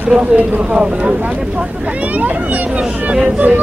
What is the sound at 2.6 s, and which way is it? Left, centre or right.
Speech, centre.